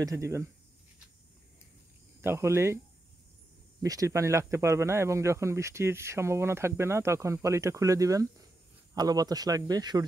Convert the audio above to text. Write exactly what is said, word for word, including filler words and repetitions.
বেঁধে দিবেন, তাহলে বৃষ্টির পানি লাগতে পারবে না। এবং যখন বৃষ্টির সম্ভাবনা থাকবে না তখন পলিটা খুলে দিবেন, আলো বাতাস লাগবে, সূর্য।